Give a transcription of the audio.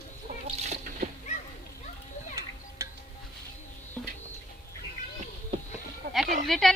একটা গ্রেটার।